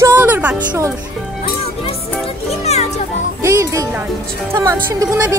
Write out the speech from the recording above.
Şu olur bak, şu olur. Anne o biraz hızlı değil mi acaba? Değil değil anneciğim. Tamam, şimdi buna bin.